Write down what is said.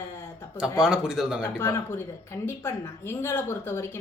தப்பு, தப்பான புரிதல் தான். கண்டிப்பா தப்பான புரிதல். கண்டிப்பாக எங்களை பொறுத்த வரைக்கும்.